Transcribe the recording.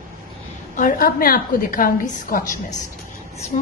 और अब मैं आपको दिखाऊंगी स्कॉच मिस्ट।